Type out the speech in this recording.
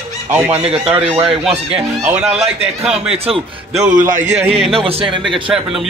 On my nigga 30 way once again. Oh, and I like that comment too. Dude, like, yeah, he ain't never seen a nigga trapping them.